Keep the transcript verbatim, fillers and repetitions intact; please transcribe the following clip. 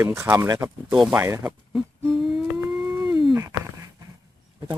ต็มคำแล้วครับ ตัวใหม่นะครับ ไม่ต้อง